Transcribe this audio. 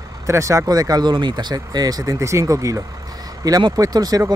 3 sacos de cal dolomita, 75 kilos. Y le hemos puesto el 0,